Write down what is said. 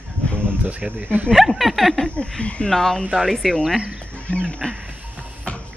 49 कह दे। ना, 39 ही हुए हैं।